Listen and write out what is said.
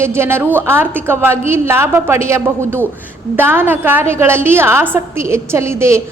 ಜನರು ಆರ್ಥಿಕವಾಗಿ ಲಾಭ ಪಡೆಯಬಹುದು. ದಾನ ಕಾರ್ಯಗಳಲ್ಲಿ ಆಸಕ್ತಿ ಹೆಚ್ಚಲಿದೆ.